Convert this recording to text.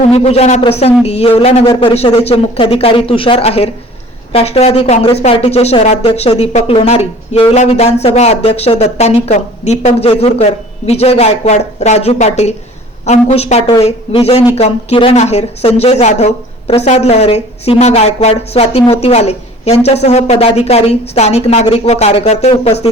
भूमिपूजनाप्रसंगी येवला नगर परिषदेचे मुख्याधिकारी तुषार आहेर, राष्ट्रवादी काँग्रेस पार्टीचे शहराध्यक्ष दीपक लोणारी, येवला विधानसभा अध्यक्ष दत्ता निकम, दीपक जेजूरकर, विजय गायकवाड, राजू पाटील, अंकुश पाटोळे, विजय निकम, किरण आहेर, संजय जाधव, प्रसाद लहरे, सीमा गायकवाड, स्वाती मोतीवाले यांच्यासह पदाधिकारी, स्थानिक नागरिक व कार्यकर्ते उपस्थित.